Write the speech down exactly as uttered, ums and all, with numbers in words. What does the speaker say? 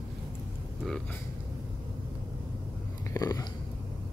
Okay.